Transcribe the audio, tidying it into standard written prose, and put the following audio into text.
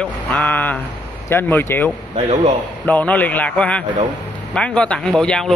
À, trên 10 triệu. Đầy đủ đồ. Đồ nó liền lạc quá ha. Đầy đủ. Bán có tặng bộ dao luôn.